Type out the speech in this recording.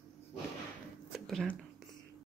Dobranoc.